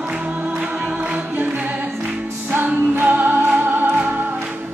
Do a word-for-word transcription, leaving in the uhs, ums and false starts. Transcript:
Ξανά.